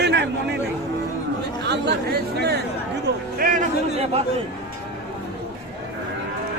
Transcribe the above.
নাই, মনে নেই।